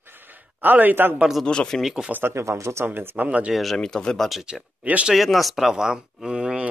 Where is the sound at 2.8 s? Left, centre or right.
Right.